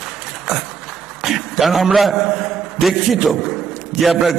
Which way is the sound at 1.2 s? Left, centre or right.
Centre.